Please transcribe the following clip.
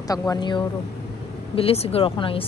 Tag 1 euro. Bili siguro ako ng isa.